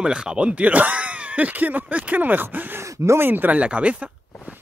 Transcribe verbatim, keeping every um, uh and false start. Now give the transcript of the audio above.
El jabón, tío. Es que no, es que no me, no me entra en la cabeza.